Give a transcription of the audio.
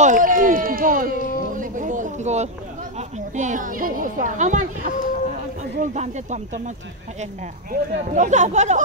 Goal. Goal. Aman, a goal dan te tuam tuam a.